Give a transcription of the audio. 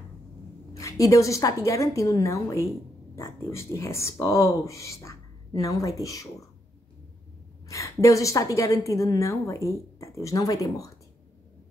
E Deus está te garantindo, não, eita Deus de resposta, não vai ter choro. Deus está te garantindo, não vai, eita Deus, não vai ter morte.